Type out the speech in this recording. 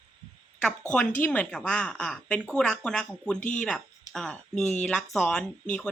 กับคนที่เหมือนกับว่าเป็นคู่รักคนรักของคุณที่แบบมีรักซ้อนมีคน